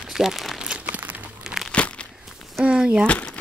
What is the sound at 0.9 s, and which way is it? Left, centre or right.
Crumpling, right.